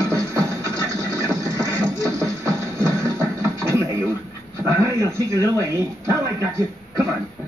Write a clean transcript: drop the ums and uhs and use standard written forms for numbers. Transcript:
Come here, you. You think you'll get away? Now I got you. Come on.